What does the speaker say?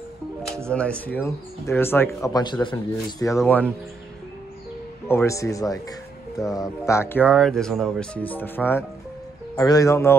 Which is a nice view. There's like a bunch of different views. The other one oversees like the backyard. There's one that oversees the front. I really don't know.